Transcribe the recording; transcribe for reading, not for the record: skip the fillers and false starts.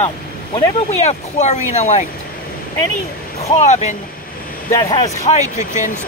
Whenever we have chlorine light, any carbon that has hydrogens